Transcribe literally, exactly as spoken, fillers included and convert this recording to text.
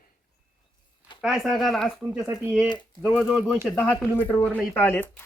काय सांगाल, आज तुमच्यासाठी हे जवळजवळ दोनशे दहा किलोमीटरवरनं इथं आलेत.